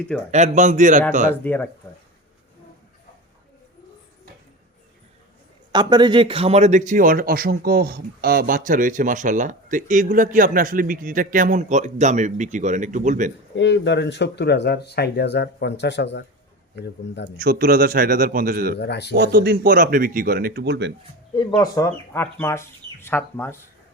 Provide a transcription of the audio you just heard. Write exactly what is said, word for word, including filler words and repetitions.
দিতে হয়। অ্যাডভান্স দিয়ে রাখতে হয়। অ্যাডভান্স দিয়ে রাখতে হয়। আপনার এই যে খামারে দেখছি অ- অসংখ্য আহ, বাচ্চা রয়েছে মাশাআল্লাহ, তো এগুলা কি আপনি আসলে বিক্রিটা কেমন ক- দামে বিক্রি করেন একটু বলবেন? এই ধরেন সত্তর হাজার, ষাট হাজার, পঞ্চাশ হাজার এরকম দামে। সত্তর হাজার, ষাট হাজার, পঞ্চাশ হাজার। হাজার, আশি হাজার। কতদিন পর আপনি বিক্রি করেন একটু বলবেন? এই বছর আট মাস, সাত মাস।